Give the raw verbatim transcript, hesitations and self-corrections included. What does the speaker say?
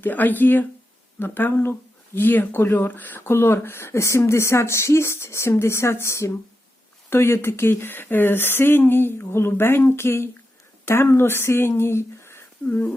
А є, напевно, є кольор, колор сімдесят шість сімдесят сім. То є такий е, синій, голубенький, темно-синій.